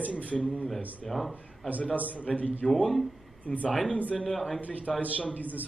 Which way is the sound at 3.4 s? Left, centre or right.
Left.